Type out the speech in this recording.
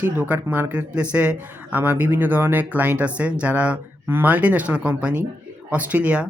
Local market প্লেসে আমার বিভিন্ন ধরনের ক্লায়েন্ট আছে যারা multi national company, Australia.